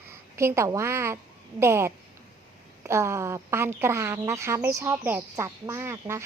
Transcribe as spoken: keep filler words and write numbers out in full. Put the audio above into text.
เพียงแต่ว่าแดด ปานกลางนะคะ ไม่ชอบแดดจัดมากนะคะ